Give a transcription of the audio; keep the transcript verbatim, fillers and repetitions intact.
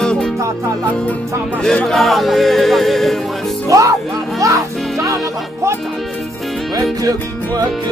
Déclaré moi sauvé. Mwen keri, mwen.